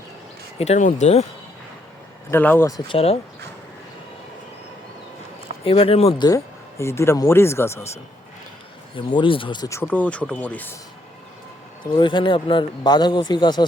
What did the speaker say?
এটার মধ্যে একটা লাউ গাছের চারা। এবারের মধ্যে এই যে দুইটা মরিচ গাছ আছে, যে মরিচ ধরছে, ছোট ছোট মরিচ। তারপর ওইখানে আপনার বাঁধাকপি গাছ।